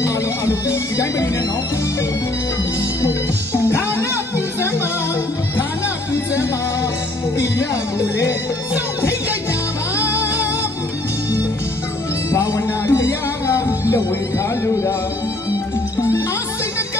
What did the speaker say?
အားလုံးအားလုံးဒီတိုင်းမနေနဲ့နော်။ဒါနပူဇံမှာဒါနပူဇံမှာသီလကိုလေစောင့်ထိတ်လိုက်တာပါ။ဘာဝနာတရားကလက်ဝေထားလို့သာအာစိတ်။